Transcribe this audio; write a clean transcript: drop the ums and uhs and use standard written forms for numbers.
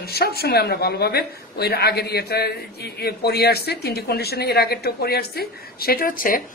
সবসময় আমরা ভালোভাবে ওই আগের ইয়েটা পড়িয়ে আসছি, তিনটি কন্ডিশনে এর আগেরটাও পড়িয়ে আসছি। সেটা হচ্ছে